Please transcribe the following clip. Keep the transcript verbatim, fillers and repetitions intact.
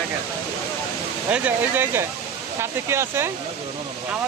এই যে এই যে এই যে সাথে কি আছে? আমার।